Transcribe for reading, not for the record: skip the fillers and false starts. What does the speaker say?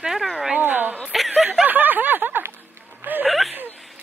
Better right now.